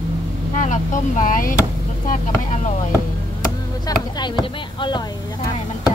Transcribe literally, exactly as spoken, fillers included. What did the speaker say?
ถ้าเราต้มไว้รสชาติก็ไม่อร่อย รสชาติของไก่มันจะไม่อร่อยนะคะ ใช่มันจะ